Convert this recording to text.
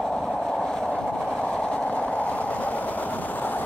(no speech)